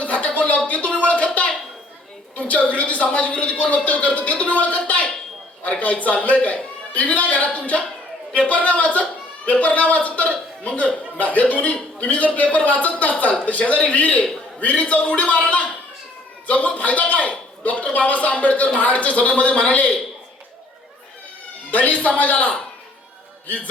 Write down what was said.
झाका कोण लावत ते तुम्ही ओळखत नाही. तुमच्या विरोधी, समाज विरोधी कोण वक्तव्य करतं ते तुम्ही ओळखत नाही. अरे काय चाललंय काय? टीव्ही नाही घरात तुमच्या? पेपर नाही वाचत? पेपर नाही वाचत तर मग हे दोन्ही, तुम्ही जर पेपर वाचत नसाल तर शेजारी विहीर आहे, विहिरीत जाऊन उडी मारा ना. जगून फायदा काय? डॉक्टर बाबासाहेब आंबेडकर महाडच्या सभेमध्ये म्हणाले दलित समाजाला की.